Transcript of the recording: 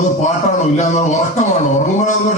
പാട്ടാണോ? ഇല്ല, ഉറക്കമാണോ? ഉറങ്ങുമ്പോഴാണ്.